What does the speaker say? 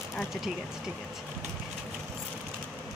আচ্ছা, ঠিক আছে, ঠিক আছে।